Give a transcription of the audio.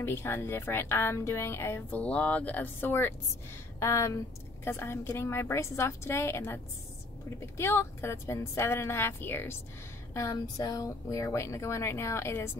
Be kind of different. I'm doing a vlog of sorts because I'm getting my braces off today, and that's a pretty big deal because it's been 7.5 years. So we are waiting to go in right now. It is